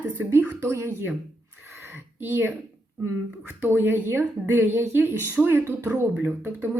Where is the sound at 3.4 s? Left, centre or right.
Right.